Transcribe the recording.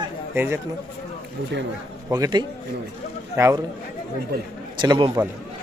ఏం చెప్తున్నారు? 1 ఒకటి. ఎవరు? చిన్న బొంపాలు.